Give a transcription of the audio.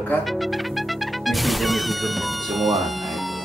Berkat netizen-netizen semua.